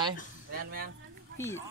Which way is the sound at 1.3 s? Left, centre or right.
Centre.